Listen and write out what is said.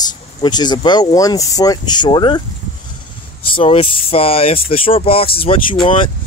which is about 1 foot shorter. So if the short box is what you want,